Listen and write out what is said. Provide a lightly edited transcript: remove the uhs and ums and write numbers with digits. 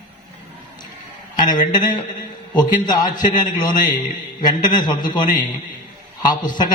ఆయన వెంటనే ఒకంత ఆశ్చర్యానికి లోనై వెంటనే సర్దుకొని ఆ పుస్తకాన్ని.